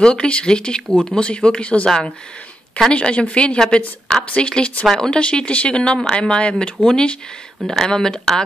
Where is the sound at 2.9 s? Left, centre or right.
Left.